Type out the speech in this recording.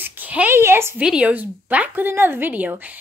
KS Videos back with another video.